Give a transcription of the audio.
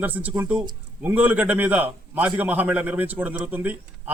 సందర్శించుకుంటూ ఒంగోలు గడ్డ మీద మాదిగ మహామేళ నిర్వహించుకోవడం జరుగుతుంది.